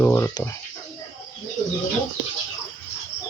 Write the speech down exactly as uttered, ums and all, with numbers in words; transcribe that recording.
Siguro to.